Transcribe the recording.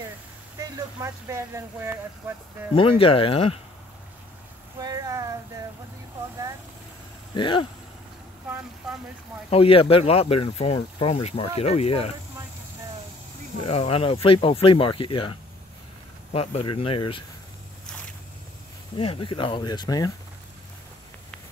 They look much better than where at what's the Malunggay, huh? Where the, what do you call that? Yeah. Farmers market. Oh yeah, better, a lot better than the farmers market. Oh yeah. Farmers market, the flea market. Oh, I know. Flea market. Yeah. A lot better than theirs. Yeah, look at all this, man.